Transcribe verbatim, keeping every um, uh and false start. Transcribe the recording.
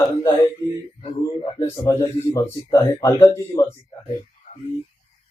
आनंद आहे की हळूहळू आपल्या समाजाची जी मानसिकता आहे, पालकांची जी मानसिकता आहे, ती.